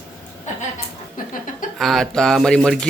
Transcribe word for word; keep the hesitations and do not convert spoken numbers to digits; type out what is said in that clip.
હા, તો આ અમારી મરઘી.